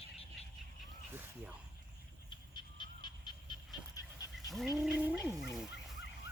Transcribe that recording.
นิดเดียว โอ้ย